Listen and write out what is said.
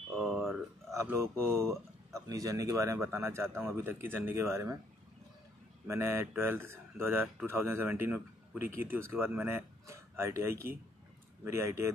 और आप लोगों को अपनी जर्नी के बारे में बताना चाहता हूँ, अभी तक की जर्नी के बारे में। मैंने 12th 2017 में पूरी की थी। उसके बाद मैंने ITI की। मेरी ITI।